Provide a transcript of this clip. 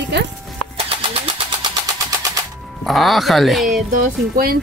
Ájale. De 2.50.